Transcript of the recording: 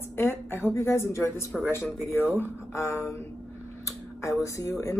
That's it. I hope you guys enjoyed this progression video. I will see you in